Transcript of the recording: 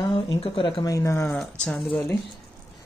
ఇంకొక రకమైన చాంద్బాలి.